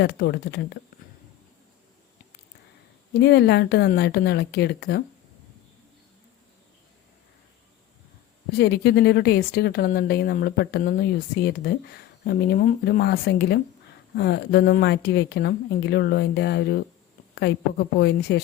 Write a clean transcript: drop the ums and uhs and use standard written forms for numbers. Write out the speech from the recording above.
ചേർത്ത് കൊടുത്തിട്ടുണ്ട്. ഇനി ഇതെല്ലാം ഇട്ട് നന്നായിട്ടൊന്ന് ഇളക്കിയെടുക്കുക. ശരിക്കും ഇതിന്റെ ഒരു ടേസ്റ്റ് കിട്ടണമെന്നുണ്ടെങ്കിൽ നമ്മൾ പെട്ടെന്നൊന്നും യൂസ് ചെയ്യരുത്. മിനിമം ഒരു മാസമെങ്കിലും ഇതൊന്ന് മാറ്റി വെക്കണം, എങ്കിലുള്ളൂ അതിന്റെ ആ ഒരു കയ്പ്പൊക്കെ പോയതിന് ശേഷം.